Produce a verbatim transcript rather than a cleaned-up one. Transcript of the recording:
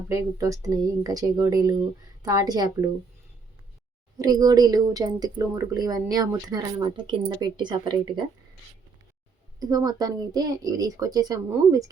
అప్పుడే గుర్తొస్తున్నాయి. ఇంకా చెగోడీలు, తాటి చేపలు, రిగోడీలు, జంతికలు, మురుకులు ఇవన్నీ అమ్ముతున్నారు అనమాట కింద పెట్టి సపరేట్గా. సో మొత్తానికి అయితే ఇవి తీసుకొచ్చేసాము.